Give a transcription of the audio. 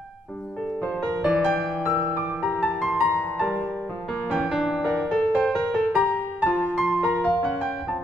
(no speech)